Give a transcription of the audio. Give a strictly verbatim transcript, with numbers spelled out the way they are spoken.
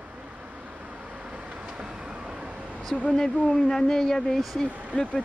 Souvenez-vous, une année, il y avait ici le petit